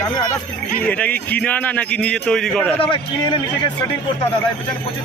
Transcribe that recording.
আমি আদার্স কিছু। এটা কি কিনা না নাকি নিজে তৈরি করা? দাদা ভাই, কিনে এনে নিজেকে সেটিং করতে হয় দাদা, এর পিছনে প্রচুর।